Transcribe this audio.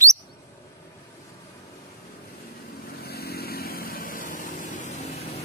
(no speech)